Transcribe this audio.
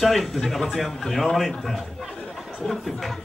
Känner inte sina patienter, gör man inte. Så lugnt inte.